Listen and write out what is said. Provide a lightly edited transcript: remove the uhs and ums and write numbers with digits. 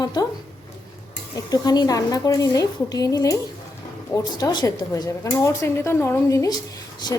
মতো একটুখানি রান্না করে নিলেই, ফুটিয়ে নিলেই ওটসটাও সেদ্ধ হয়ে যাবে, কারণ ওটস এমনিতেও নরম জিনিস।